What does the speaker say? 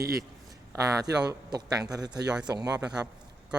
อีก ที่เราตกแต่งทยอยส่งมอบนะครับ ก็